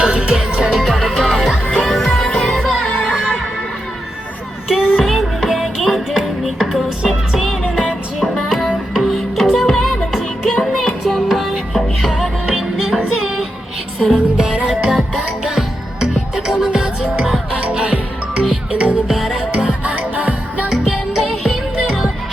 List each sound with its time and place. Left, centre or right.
0.0 s music: centre
0.8 s music: centre
2.6 s music: centre
2.8 s music: centre
4.9 s music: centre
14.3 s music: centre
14.7 s music: centre; by 18.9 s right
19.0 s music: centre
19.5 s music: right
20.7 s music: centre